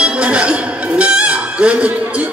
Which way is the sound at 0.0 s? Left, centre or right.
Centre.